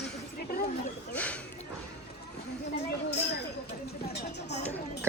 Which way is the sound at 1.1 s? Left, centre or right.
Centre.